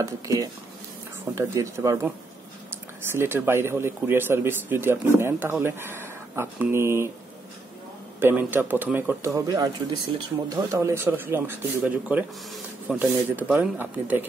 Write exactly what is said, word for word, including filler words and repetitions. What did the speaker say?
তাদেরকে ফোনটা দিয়ে দিতে পারবো। সিলেটের বাইরে হলে কুরিয়ার সার্ভিস যদি আপনি নেন তাহলে আপনি পেমেন্টটা প্রথমে করতে হবে, আর যদি সিলেটের মধ্যে হয় তাহলে সরাসরি আমার সাথে যোগাযোগ করে ফোনটা নিয়ে যেতে পারেন। আপনি দেখে।